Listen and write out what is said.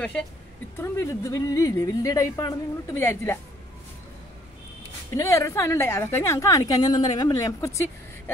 പക്ഷെ ഇത്രയും വലുത് വലിയ ടൈപ്പാണെന്ന് ഞങ്ങൾ ഒട്ടും വിചാരിച്ചില്ല. പിന്നെ വേറൊരു സാധനം ഉണ്ടായി, അതൊക്കെ ഞാൻ കാണിക്കാൻ ഞാൻ എന്താ പറയുക, കുറച്ച്.